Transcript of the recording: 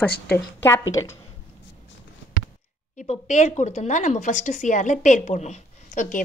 First capital. இப்போ பேர் கொடுத்தோம்னா நம்ம ஃபஸ்ட்டு சிஆரில் பேர் போடணும். ஓகே.